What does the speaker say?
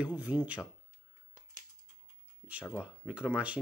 Erro 20, ó. Ixi, agora, Micro Machine.